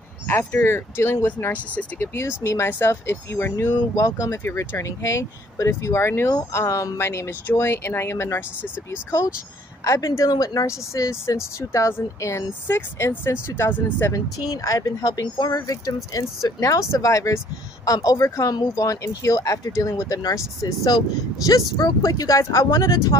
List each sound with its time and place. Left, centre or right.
0.3 s speech: left
9.8 s speech: left
12.6 s speech: left
14.1 s speech: left
17.8 s speech: left